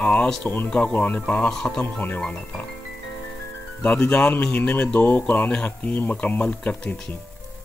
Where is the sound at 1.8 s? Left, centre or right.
Left.